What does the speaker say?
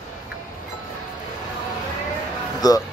The